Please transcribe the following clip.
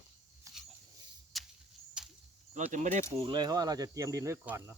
เราจะไม่ได้ปลูกเลยเพราะว่าเราจะเตรียมดินไว้ก่อนเนาะ